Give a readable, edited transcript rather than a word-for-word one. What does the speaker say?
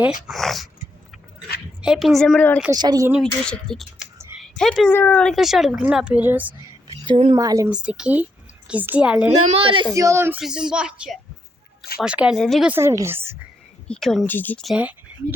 Hepinize merhaba arkadaşlar, yeni video çektik. Hepinize merhaba arkadaşlar, bugün ne yapıyoruz? Bütün mahallemizdeki gizli yerleri Ne mahallesi oğlum, sizin bahçe. Başka yerleri de gösterebiliriz. İlk öncelikle.